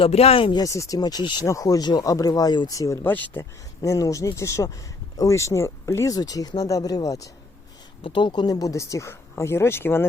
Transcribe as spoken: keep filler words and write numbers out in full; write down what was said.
Удобряємо, я систематично ходжу, обриваю оці, от бачите, ненужні, ті, що лишні лізуть, їх треба обривати. Бо толку не буде з тих огірочків, вони.